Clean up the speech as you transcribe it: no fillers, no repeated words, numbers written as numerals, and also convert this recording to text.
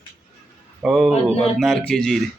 ಓ, 16 KG ಇದೆ.